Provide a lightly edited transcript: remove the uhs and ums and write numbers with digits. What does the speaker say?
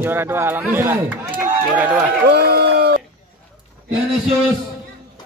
Juara 2, alhamdulillah. Juara 2. Tenisius.